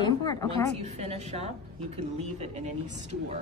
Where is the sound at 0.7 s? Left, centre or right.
Right.